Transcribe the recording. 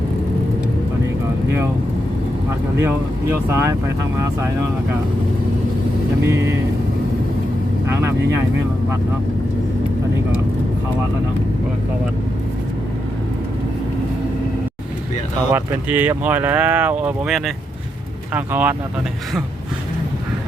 ตอนนี้ก็เลี้ยว วัดก็เลี้ยวซ้ายไปทางมหาไซเนาะแล้วก็ จะมี อ่างน้ำใหญ่ๆไม่วัดเนาะ ตอนนี้ก็เข้าวัดแล้วเนาะกำลังเข้าวัด เข้าวัดเป็นที่เรียบร้อยแล้วเออบ่แม่นนี่ ทางเข้าวัดนะตอนนี้